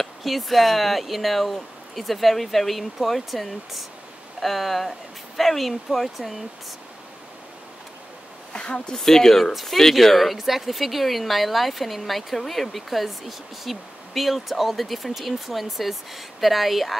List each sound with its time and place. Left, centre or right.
0.0 s speech: centre
8.6 s speech: left
8.9 s speech: centre
9.5 s speech: centre
9.8 s speech: centre